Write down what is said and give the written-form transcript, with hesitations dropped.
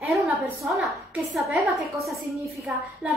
Era una persona che sapeva che cosa significa la